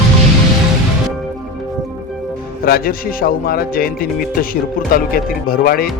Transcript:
राजर्षी शाहू महाराज जयंतीनिमित्त शिरपूर तालुक्यातील भरवाडे